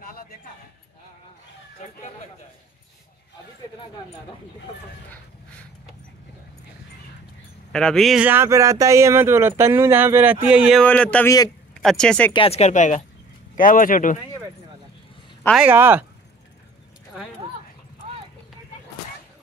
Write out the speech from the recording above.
रवीश जहाँ पे रहता है ये मत बोलो, तन्नू जहाँ पे रहती है ये बोलो, तभी ये अच्छे से कैच कर पाएगा। क्या हुआ छोटू? आएगा?